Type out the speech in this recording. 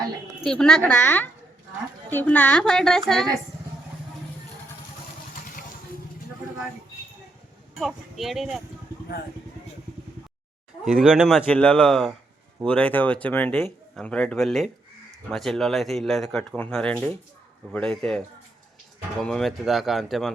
Tiffin అక్కడ టిఫినా fried రైసా? ఇదిగోండి మా చెల్లెలో ఊరైతే వచ్చామండి, అనపరెడ్డిపల్లి. మా చెల్లెలు అయితే ఇల్లు అయితే కట్టుకుంటున్నారండి. ఇప్పుడైతే గుమ్మం ఎత్తు దాకా అంటే మన.